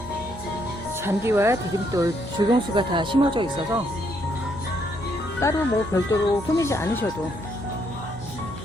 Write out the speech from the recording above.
잔디와 디딤돌, 조경수가 다 심어져 있어서 따로 뭐 별도로 꾸미지 않으셔도.